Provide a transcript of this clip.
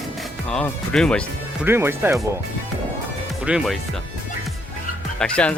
아, 구름이 멋있다, 여보. 구름이 멋있어. 낚시하는.